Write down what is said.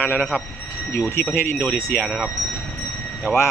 านแล้วนะครับ อยู่ที่ประเทศอินโดนีเซียนะครับ แต่ว่า